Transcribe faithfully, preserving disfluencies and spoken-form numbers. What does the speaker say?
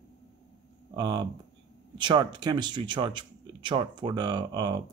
uh, chart, chemistry chart, chart for the uh,